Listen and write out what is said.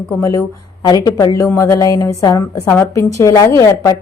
కుంకుమలు, అరటిపళ్ళు మొదలైనవి సమర్పించేలాగా ఏర్పాటు.